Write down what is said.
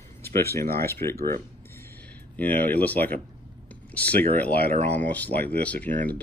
Especially in the Icepick grip. You know, it looks like a cigarette lighter almost like this if you're in the